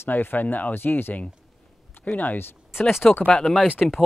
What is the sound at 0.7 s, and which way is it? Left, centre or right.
Speech, left.